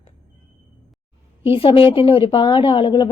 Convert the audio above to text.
ഈ സമയത്തിന് ഒരുപാട് ആളുകൾ.